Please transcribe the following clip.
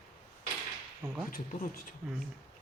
그런가? 그쵸, 떨어지죠.